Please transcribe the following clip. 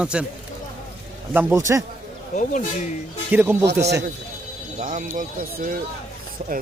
আছেন? দাম বলছে কিরকম বলতেছে? দাম বলতেছে।